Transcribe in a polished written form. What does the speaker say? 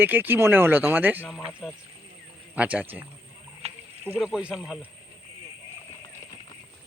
দেখে কি মনে হলো তোমাদের? না, মাছ আছে। আচ্ছা আচ্ছা। পুকুরে পজিশন ভালো।